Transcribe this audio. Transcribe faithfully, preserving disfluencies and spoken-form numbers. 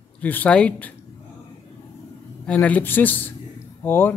Recite analepsis or.